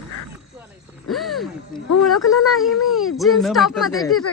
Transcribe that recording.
ओळखलं नाही मी, jeans top मध्ये.